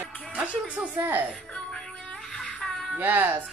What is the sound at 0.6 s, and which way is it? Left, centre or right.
Speech, right.